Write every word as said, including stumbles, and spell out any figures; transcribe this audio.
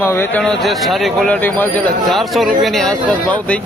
વેચાણો છે. સારી ક્વોલિટી માલ છે, એટલે ચારસો રૂપિયાની આસપાસ ભાવ થઈ.